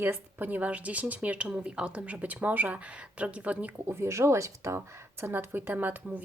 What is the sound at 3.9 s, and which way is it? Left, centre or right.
Speech, right.